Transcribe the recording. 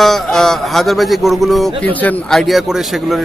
হায়দার ভাই যে গরুগুলো কিনছেন আইডিয়া করে সেগুলোর।